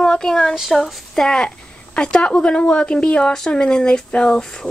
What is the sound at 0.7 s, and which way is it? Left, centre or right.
Speech, centre.